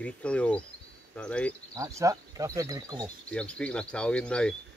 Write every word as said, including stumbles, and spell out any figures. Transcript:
Agricolo, is that right? That's it, Cafe Agricolo. See, I'm speaking Italian now.